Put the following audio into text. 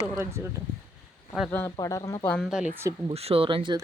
Orange കേട്ടോ, പടർന്ന് പന്തലിച്ച് Bush orange.